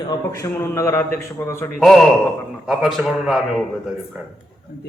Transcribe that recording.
अपक्ष म्हणून नगराध्यक्षपदासाठी हो, अपक्ष म्हणून आम्ही उमेदवारी काढू.